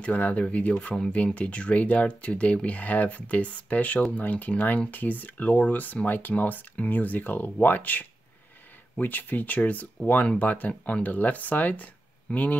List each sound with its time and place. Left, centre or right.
0.0 s speech: centre